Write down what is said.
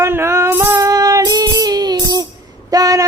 વનમાળી, તારા.